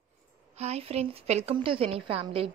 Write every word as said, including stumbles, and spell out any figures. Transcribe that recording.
Hi friends, welcome to Cine Family.